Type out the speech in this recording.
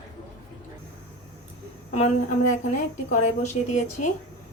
আমরা এখানে একটি কড়াই বসিয়ে দিয়েছি।